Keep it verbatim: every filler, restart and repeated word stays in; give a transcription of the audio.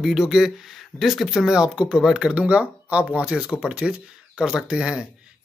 Video के description में आपको प्रोवाइड कर दूंगा, आप वहां से इसको परचेज कर सकते हैं।